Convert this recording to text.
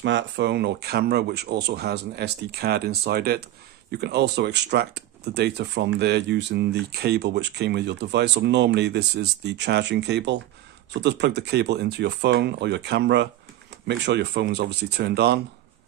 Smartphone or camera which also has an SD card inside it, you can also extract the data from there using the cable which came with your device. So normally this is the charging cable. So just plug the cable into your phone or your camera. Make sure your phone's obviously turned on.